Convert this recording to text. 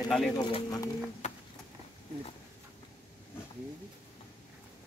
Kali ko.